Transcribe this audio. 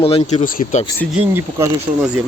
Маленький розхід. Так, в сидінні покажу, що у нас є.